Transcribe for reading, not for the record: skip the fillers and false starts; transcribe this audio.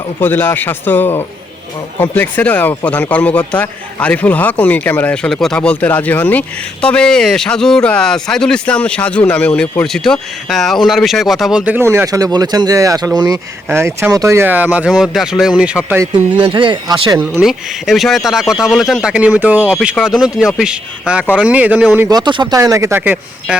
উপজেলা স্বাস্থ্য কমপ্লেক্সের প্রধান কর্মকর্তা আরিফুল হক, উনি ক্যামেরায় আসলে কথা বলতে রাজি হননি। তবে সাইদুল ইসলাম সাজু নামে উনি পরিচিত। ওনার বিষয়ে কথা বলতে গেলে উনি আসলে বলেছেন যে আসলে উনি ইচ্ছা মতোই মাঝে মধ্যে আসলে উনি সপ্তাহে 3 দিন আসেন। উনি এ বিষয়ে তারা কথা বলেছেন তাকে নিয়মিত অফিস করার জন্য, তিনি অফিস করেননি। এজন্য উনি গত সপ্তাহে নাকি তাকে